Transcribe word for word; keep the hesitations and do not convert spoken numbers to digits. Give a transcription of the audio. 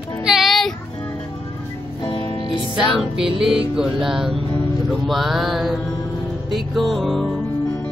Eh! Isang pelikulang romantiko.